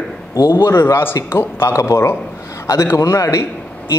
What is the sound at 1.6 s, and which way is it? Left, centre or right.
A man's voice, left.